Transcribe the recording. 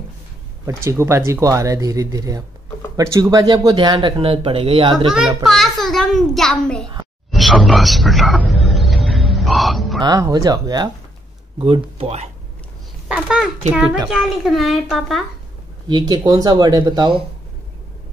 But चीकू पाजी को आ रहा है धीरे धीरे अब। बट चीकू पाजी आपको ध्यान रखना पड़ेगा, याद रखना पड़ेगा। पास हो जाऊं एग्जाम में। शाबाश बेटा, हाँ हो जाओगे आप, गुड बॉय। पापा यहाँ पे क्या लिखना है पापा? ये क्या कौन सा वर्ड है बताओ?